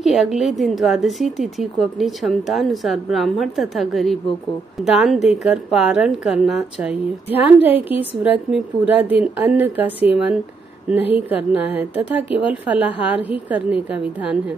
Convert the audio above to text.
के अगले दिन द्वादशी तिथि को अपनी क्षमता अनुसार ब्राह्मण तथा गरीबों को दान देकर पारण करना चाहिए। ध्यान रहे कि इस व्रत में पूरा दिन अन्न का सेवन नहीं करना है तथा केवल फलाहार ही करने का विधान है।